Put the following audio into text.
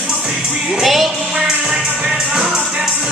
You ball?